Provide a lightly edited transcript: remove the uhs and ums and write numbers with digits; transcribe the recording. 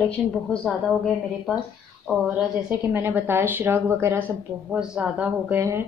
Collection बहुत ज़्यादा हो गया मेरे पास। और जैसे कि मैंने बताया श्रग वगैरह सब बहुत ज़्यादा हो गए हैं।